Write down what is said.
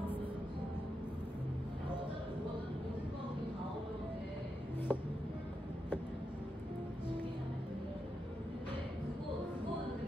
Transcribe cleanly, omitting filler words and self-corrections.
어차피 모든 과목이 다 어려운데. 근데 그거는.